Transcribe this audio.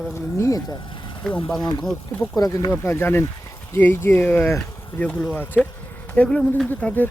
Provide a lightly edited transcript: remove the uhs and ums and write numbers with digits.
নিয়ে যায় এবং বাগান কর্তৃপক্ষরা কিন্তু আপনারা জানেন যে এই যে যেগুলো আছে এগুলোর মধ্যে কিন্তু তাদের।